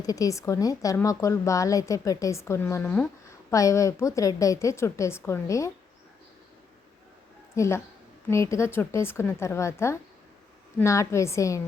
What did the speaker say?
అయితే తీసుకొని thermocol ball అయితే పెట్టేసుకొని మనము పైవైపు థ్రెడ్ అయితే చుట్టేసుకోండి. ఇలా నీట్గా చుట్టేసుకున్న తర్వాత నాట్ వేసేయండి.